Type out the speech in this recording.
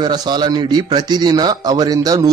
ಸಾಲ ನೀಡಿ ಪ್ರತಿದಿನ ಅವರಿಂದ.